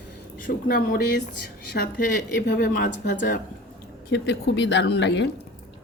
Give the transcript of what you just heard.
শুকনা মরিচ সাথে এভাবে মাছ ভাজা খেতে খুবই দারুণ লাগে।